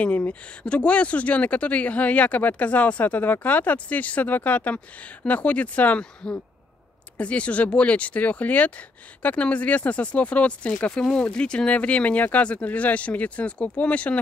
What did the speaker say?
Другой осужденный, который якобы отказался от адвоката, от встречи с адвокатом, находится здесь уже более 4 лет. Как нам известно, со слов родственников, ему длительное время не оказывают надлежащую медицинскую помощь. Он